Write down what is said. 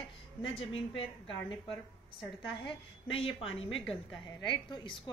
न ज़मीन पर गाड़ने पर सड़ता है, न ये पानी में गलता है, राइट। तो इसको।